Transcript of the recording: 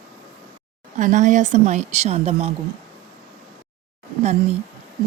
അനായാസമായി ശാന്തമാകും. നന്ദി.